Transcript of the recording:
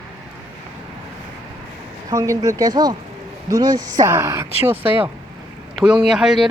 형님들께서 눈을 싹 치웠어요. 도영이 할 일.